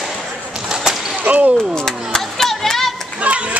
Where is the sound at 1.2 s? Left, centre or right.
Right.